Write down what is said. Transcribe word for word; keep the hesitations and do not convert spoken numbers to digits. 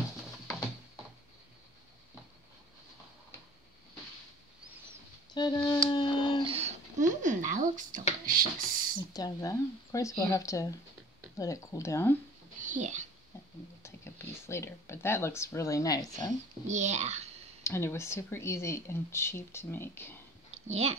Ta-da! Mmm, that looks delicious. It does, huh? Of course, we'll have to let it cool down. Yeah. And we'll take a piece later. But that looks really nice, huh? Yeah. And it was super easy and cheap to make. Yeah.